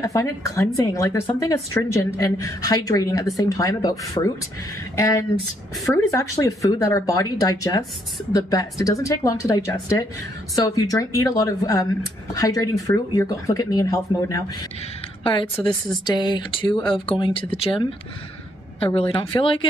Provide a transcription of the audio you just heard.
I find it cleansing. Like there's something astringent and hydrating at the same time about fruit. And fruit is actually a food that our body digests the best. It doesn't take long to digest it. So if you eat a lot of hydrating fruit, you're going, look at me in health mode now. All right, so this is day 2 of going to the gym. I really don't feel like it.